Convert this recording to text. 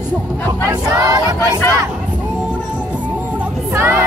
どっこいしょどっこいしょ。